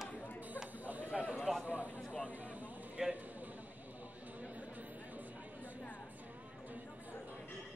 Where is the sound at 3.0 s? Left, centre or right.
Right.